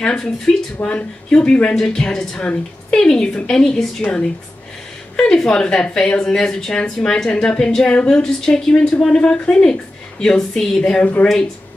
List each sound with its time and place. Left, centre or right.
0.0 s a woman's voice: centre
0.8 s speech: left
1.4 s a woman's voice: left
6.8 s a woman's voice: left
9.1 s a woman's voice: left